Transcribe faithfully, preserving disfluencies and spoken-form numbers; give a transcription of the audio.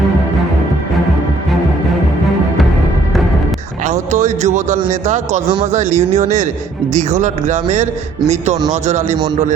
আহত ওই যুবদল নেতা কসবামাজাইল ইউনিয়নের দিঘলাট গ্রামের মৃত নজর আলী মণ্ডলের।